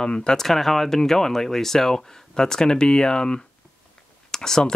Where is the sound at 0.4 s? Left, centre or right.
Centre.